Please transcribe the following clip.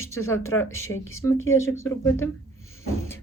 Хочеться завтра ще якийсь макіяжик зробити.